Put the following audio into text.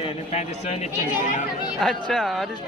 3500 नीचे नहीं देना। अच्छा, और।